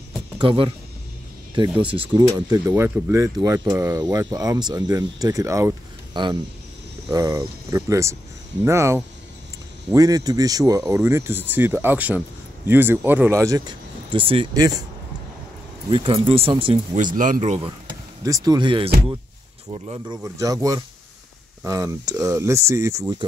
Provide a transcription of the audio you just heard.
cover, take those screw and take the wiper blade, wiper arms, and then take it out and replace it. Now we need to be sure, or we need to see the action using AutoLogic to see if we can do something with Land Rover. This tool here is good for Land Rover Jaguar, and let's see if we can.